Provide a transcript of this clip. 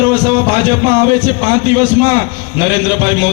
વસાવા ભાજપમાં આવે છે 5 દિવસમાં. નરેન્દ્રભાઈ મોદી.